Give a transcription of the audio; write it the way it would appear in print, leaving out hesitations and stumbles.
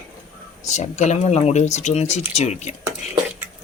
ശകലം വെള്ളം കൂടി ഒഴിച്ചിട്ടൊന്ന് ചിറ്റി ഒഴിക്കാം.